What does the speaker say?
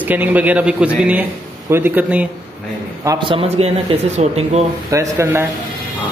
Scanning वगैरह भी कुछ भी नहीं है, कोई दिक्कत नहीं है? नहीं। आप समझ गए ना कैसे शॉर्टिंग को ट्रेस करना है? हाँ।